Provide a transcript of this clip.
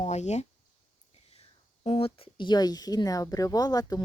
От, я їх і не обривала, тому.